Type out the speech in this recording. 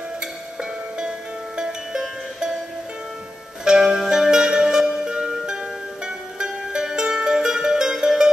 (no speech)